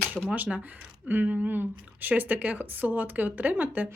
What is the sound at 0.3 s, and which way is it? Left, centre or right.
A woman's voice, right.